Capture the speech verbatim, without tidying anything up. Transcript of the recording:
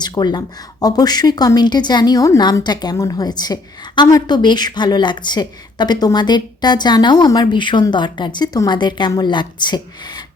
করলাম। অবশ্যই কমেন্টে জানিও নামটা কেমন হয়েছে। আমার তো বেশ ভালো লাগছে, তবে তোমাদেরটা জানাও আমার ভীষণ দরকার যে তোমাদের কেমন লাগছে।